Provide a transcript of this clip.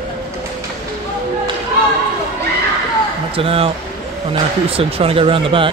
McDonnell and now Houston trying to go around the back.